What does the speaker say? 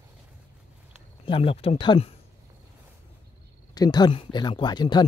Làm lộc trong thân, trên thân để làm quả trên thân.